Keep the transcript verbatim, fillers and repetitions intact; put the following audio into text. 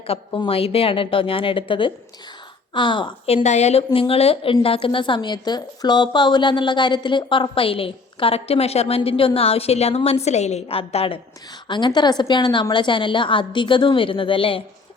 Cup മൈദയാണ് കേട്ടോ ഞാൻ എടുത്തത്. ആ എന്തായാലും നിങ്ങൾ ഉണ്ടാക്കുന്ന സമയത്ത് ഫ്ലോപ്പ് ആവില്ല എന്നുള്ള കാര്യത്തിൽ ഉറപ്പായില്ലേ? കറക്റ്റ് മെഷർമെൻറ്റിന്റെ ഒന്നും ആവശ്യമില്ല എന്നും മനസ്സിലായില്ലേ? അതാണ് അങ്ങനത്തെ റെസിപ്പിയാണ് നമ്മളെ ചാനലിൽ അധികതും വരുന്നത് അല്ലേ?